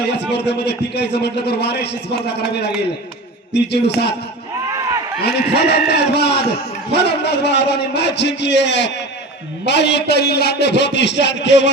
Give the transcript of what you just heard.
या स्पर्धेमध्ये टिकायचं म्हटलं तर वाऱ्याशी स्पर्धा करावी लागेल. 3 चेंडू 7 आणि फलंदाज बाद, फलंदाज बाद आणि मॅच जिंकली आहे माईताई लांडे प्रतिष्ठान केवळ.